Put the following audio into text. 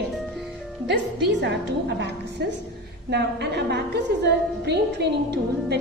Yes, these are two abacuses. Now, an abacus is a brain training tool that